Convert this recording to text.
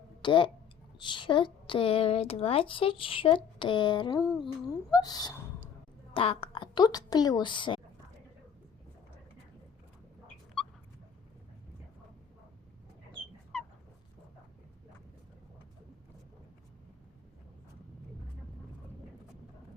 Д 4, 24 мінус. Так, а тут плюси.